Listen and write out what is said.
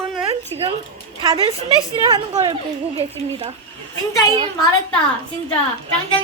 지금 다들 스매시를 하는 걸 보고 계십니다. 진짜 이름 말했다. 진짜 짱짱.